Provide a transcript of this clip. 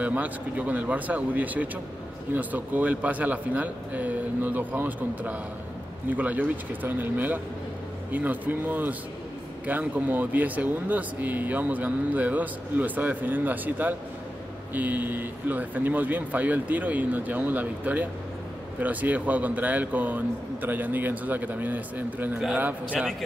Max, yo con el Barça, U18, y nos tocó el pase a la final. Nos lo jugamos contra Nikola Jovic, que estaba en el Mega, y nos fuimos, quedan como 10 segundos y íbamos ganando de 2, lo estaba defendiendo así tal, y lo defendimos bien, falló el tiro y nos llevamos la victoria. Pero sí he jugado contra él, contra Yannick Nzosa, que también entró en el draft. O sea,